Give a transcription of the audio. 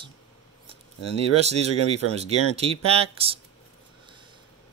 And then the rest of these are going to be from his guaranteed packs.